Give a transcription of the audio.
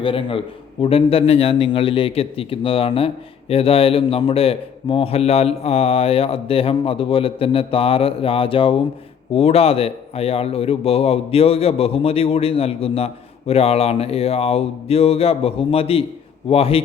വിവരങ്ങൾ ഉടൻ തന്നെ ഞാൻ നിങ്ങളിലേക്ക് എത്തിക്കുന്നതാണ്. ഏതായാലും നമ്മുടെ മോഹൻലാൽ ആയ അദ്ദേഹം അതുപോലെ തന്നെ താരരാജാവും കൂടാതെ അയാൾ ഒരു ഔദ്യോഗിക ബഹുമതി കൂടി നൽകുന്ന ഒരാളാണ്. ഔദ്യോഗിക ബഹുമതി.